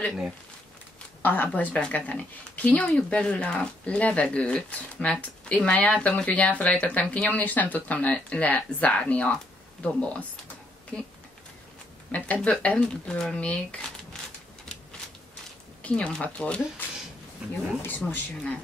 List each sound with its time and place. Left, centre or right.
1.2 s speech: left
12.1 s speech: centre
15.8 s speech: centre
17.4 s speech: centre
17.8 s speech: left